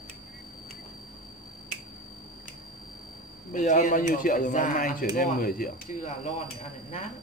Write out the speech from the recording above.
Bây giờ ăn bao nhiêu triệu rồi mà mai anh chuyển em 10 triệu. Chứ là lon thì ăn lại nát.